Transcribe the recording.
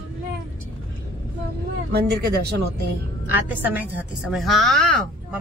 मंदिर के दर्शन होते हैं आते समय जाते समय। हाँ।